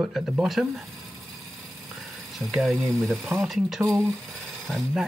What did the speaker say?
At the bottom. So going in with a parting tool, and that